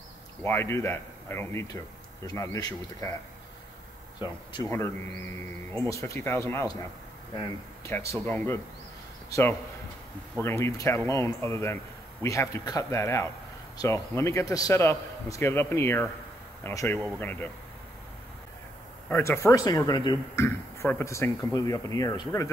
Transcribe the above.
Why do that? I don't need to. There's not an issue with the cat. So 200 and almost 50,000 miles now, and cat's still going good. So we're going to leave the cat alone other than we have to cut that out. So let me get this set up. Let's get it up in the air, and I'll show you what we're going to do. All right, so first thing we're going to do before I put this thing completely up in the air is we're going to